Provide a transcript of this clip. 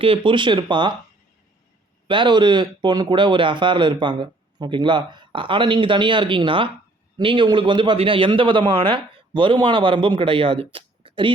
புருஷன் இருப்பான், வேற ஒரு பொண்ணு கூட ஒரு அஃபேரில் இருப்பாங்க, ஓகேங்களா? ஆனால் நீங்கள் தனியாக இருக்கீங்கன்னா நீங்கள் உங்களுக்கு வந்து பார்த்தீங்கன்னா எந்த விதமான வருமான வரம்பும் கிடையாது.